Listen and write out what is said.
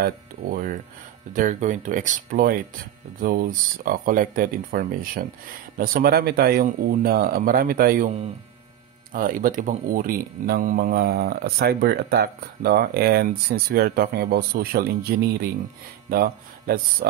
Or they're going to exploit those collected information. No, so marami tayong iba't ibang uri ng mga cyber attack, no? And since we are talking about social engineering, no, let's